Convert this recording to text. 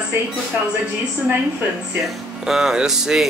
Passei por causa disso na infância. Ah, eu sei.